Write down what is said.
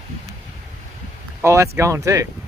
Oh, that's gone too.